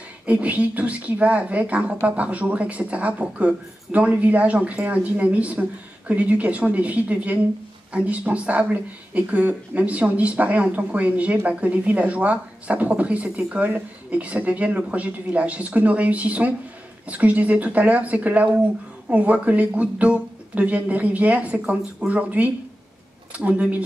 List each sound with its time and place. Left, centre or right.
0.3 s speech: centre